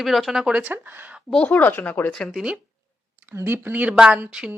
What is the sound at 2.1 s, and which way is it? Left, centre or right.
Speech, centre.